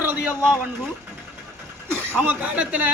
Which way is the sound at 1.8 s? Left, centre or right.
Right.